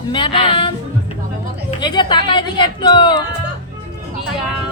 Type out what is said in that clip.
Madam, এই যে তাকায় দিকে একটু।